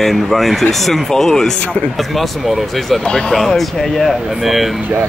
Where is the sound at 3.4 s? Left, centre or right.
Centre.